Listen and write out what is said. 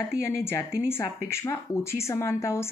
અને જાતિની સાપેક્ષમાં ઓછી સમાનતાઓ.